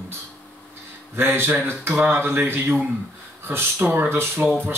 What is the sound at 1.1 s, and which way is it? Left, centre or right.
Speech, right.